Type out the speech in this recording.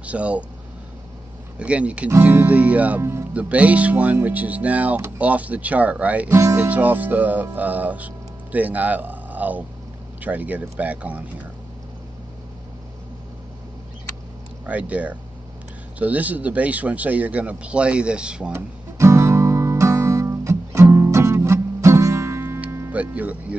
So again, you can do the bass one, which is now off the chart, right? It's off the thing. I'll try to get it back on here. Right there. So this is the bass one. So you're going to play this one, but you're